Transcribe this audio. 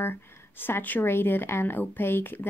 Saturated and opaque.